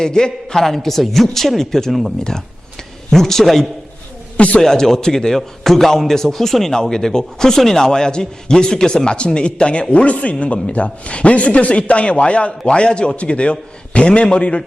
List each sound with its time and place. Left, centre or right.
0.0 s a man's voice: centre
0.6 s a man's voice: centre
1.9 s a man's voice: centre
3.1 s a man's voice: centre
4.4 s a man's voice: left
4.6 s a man's voice: centre; by 14.6 s left